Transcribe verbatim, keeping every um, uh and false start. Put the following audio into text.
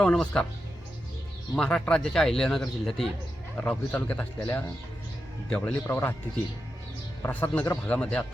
हो, नमस्कार. महाराष्ट्र राज्याच्या अहिल्यानगर जिल्ह्यातील राहुरी तालुक्यात असलेल्या देवळाली प्रवरा हद्दीतील प्रसादनगर भागामध्ये.